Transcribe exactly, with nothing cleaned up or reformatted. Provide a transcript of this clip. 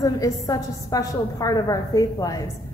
Is such a special part of our faith lives.